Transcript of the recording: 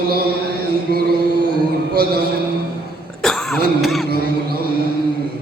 ગુરુપદમ મંત્રમૂલમ.